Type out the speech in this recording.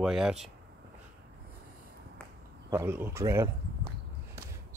Way out. Have a little look round.